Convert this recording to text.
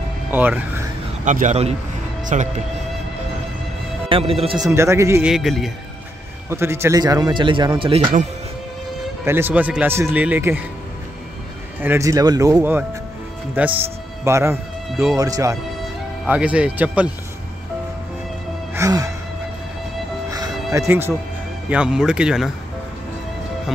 और अब जा रहा हूँ जी सड़क पे। मैं अपनी तरफ से समझा था कि जी एक गली है, और तो जी चले जा रहा हूँ मैं, चले जा रहा हूँ, चले जा रहा हूँ। पहले सुबह से क्लासेस ले लेके energy level low हुआ है, 10, 12, 2 और 4। आगे से चप्पल, I think so यहाँ मुड़ के जो है ना।